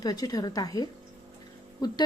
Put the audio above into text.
महत्त्वाची ठरत आहे. उत्तर.